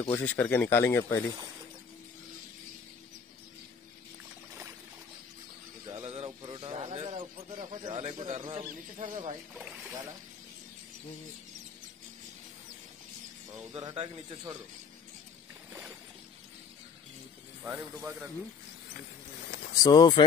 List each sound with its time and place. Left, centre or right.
0.0 s speech: centre
5.9 s speech: right
9.6 s speech: centre
13.7 s speech: centre
17.6 s speech: centre
19.7 s speech: centre